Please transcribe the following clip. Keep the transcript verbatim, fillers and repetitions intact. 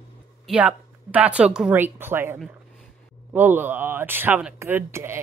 Yep, that's a great plan. La la, just having a good day.